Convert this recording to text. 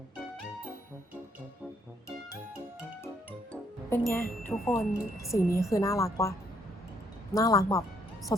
เป็นไงทุกคนสีนี้คือน่ารักปะ น่ารักแบบสด